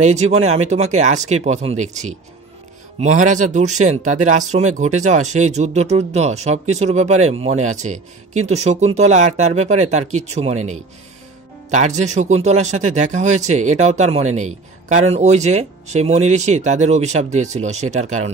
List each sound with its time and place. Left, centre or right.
0.0 s speech: right